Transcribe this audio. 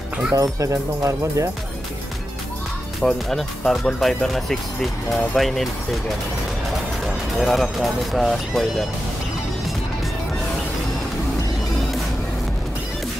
Ang tawag sa ganitong carbon, di ba? Carbon fiber na 6D na vinyl sticker. Yan, nirarap namin sa spoiler.